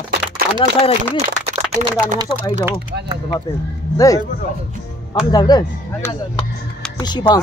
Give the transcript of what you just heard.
Apni khan sai rakhibi. Eneka ami khan sob ahi jabo. Dei. Ami jabi dei. Bishi bhal.